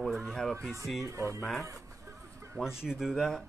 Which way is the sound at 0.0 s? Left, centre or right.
Centre.